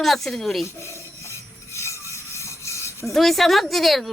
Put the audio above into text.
মরিচের গুঁড়ি, 2 চামচ জিরের গুঁড়ি।